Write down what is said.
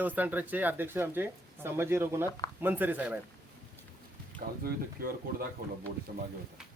देवस्थान ट्रस्टचे अध्यक्ष आमचे संभाजी रघुनाथ मनसरे साहेब आहेत. काल जो इथं QR code दाखवला बोर्डच्या मागे होता.